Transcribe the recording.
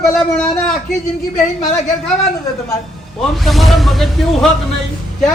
ભલા મોણાને આખી જિંદગી બેહીને મારા ઘેર ખાવાનું છે તમારે. ઓમ તમારા મગજ કેવું હક નહીં.